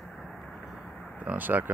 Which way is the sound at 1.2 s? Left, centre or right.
Right.